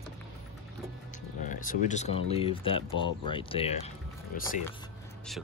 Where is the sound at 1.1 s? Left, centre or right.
Left.